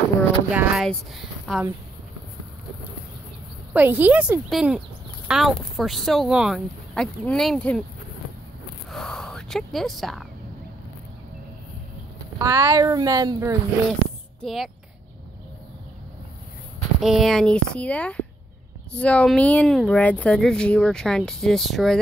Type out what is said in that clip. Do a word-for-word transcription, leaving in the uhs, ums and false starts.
Squirrel, guys. Um, wait, he hasn't been out for so long. I named him. Check this out. I remember this stick. And you see that? So me and Red Thunder G were trying to destroy that.